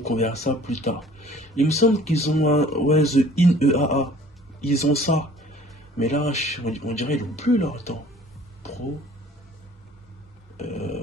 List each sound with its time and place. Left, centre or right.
0.0 s speech: left